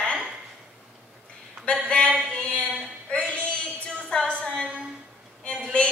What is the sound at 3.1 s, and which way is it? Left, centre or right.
Child singing, left.